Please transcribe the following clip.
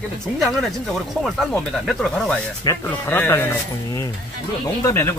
근데 중요한 거는 진짜 우리 콩을 삶아옵니다. 맷돌로 갈아와요. 맷돌로 갈았다잖아, 콩이. 우리가 농담이 아니고.